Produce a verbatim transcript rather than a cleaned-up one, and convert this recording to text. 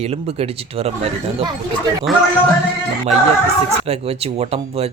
எலும்பு கடிச்சிட்டு வர மாதிரி தாங்க போட்டுட்ருக்கோம். நம்ம ஐயாவுக்கு சிக்ஸ் பேக் வச்சு உடம்பு.